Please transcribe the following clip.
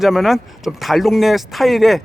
하자면은 좀 달동네 스타일의.